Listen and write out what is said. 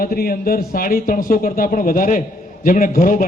ગુજરાતની અંદર 350 કરતાં પણ વધારે જેમણે ઘરો.